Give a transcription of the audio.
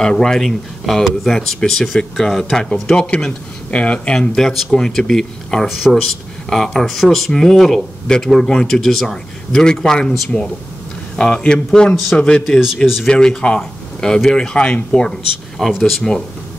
Writing that specific type of document, and that's going to be our first model that we're going to design, the requirements model. Importance of it is very high, very high importance of this model.